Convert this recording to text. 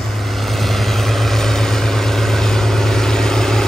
(no speech)